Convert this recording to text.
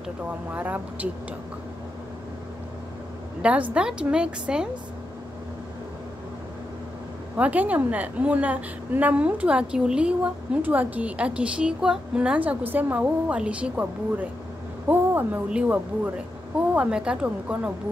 Mtoto wa Mwarabu TikTok. Does that make sense? Wakenya mna mtu akiuliwa, mtu akishikwa, mnaanza kusema oh, alishikwa bure, oh, ameuliwa bure, oh, amekatwa mkono bure.